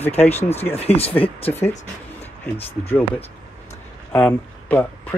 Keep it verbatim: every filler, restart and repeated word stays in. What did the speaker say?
Modifications to get these fit to fit, hence the drill bit. Um, but pretty